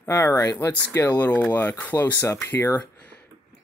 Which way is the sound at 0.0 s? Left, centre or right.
Left.